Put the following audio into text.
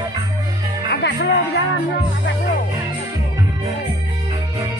Agak slow berjalan, yo, agak slow.